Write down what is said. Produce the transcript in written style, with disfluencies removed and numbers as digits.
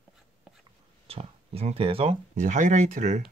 자, 이 상태에서 이제 하이라이트를